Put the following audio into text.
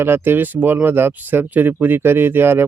23 બોલમાં જ half century પૂરી કરી હતી. આ.